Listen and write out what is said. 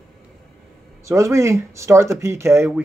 So as we start the PK, we